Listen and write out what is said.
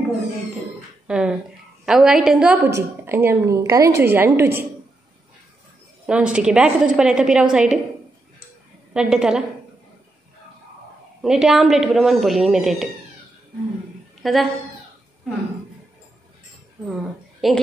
ಹಾಂ, ಅವು ಐಟೆಂದು ಆಪುಜಿ ಅಂಜಮ್ನಿ ಕರೆಂಚುಜಿ ಅಂಟುಜಿ. Non sticky back ತೋಜಿ ಪಲ ಐತ ಪಿರಾವು ಸೈಡ್ ರಡ್ಡೆ ತಲ ನೆಟ್ ಆಮ್ಲೆಟ್ ಪೂರ ಮನ್ಪೊಲಿ ಈ ಮೆತೆಟ್ ಅದಾ. ಹ್ಞೂ. ಎಂಕ್.